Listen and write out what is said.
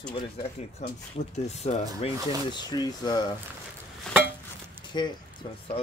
To what exactly comes with this Range Industries kit to install.